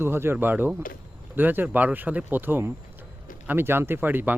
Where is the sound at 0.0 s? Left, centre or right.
Right.